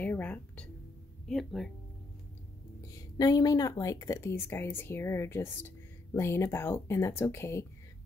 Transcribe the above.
Wrapped antler. Now you may not like that these guys here are just laying about, and that's okay.